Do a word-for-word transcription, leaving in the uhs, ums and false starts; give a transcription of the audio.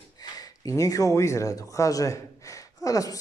I njihovu izradu. Kaže, kada su